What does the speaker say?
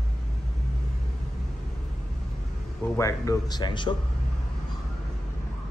Bộ quạt được sản xuất.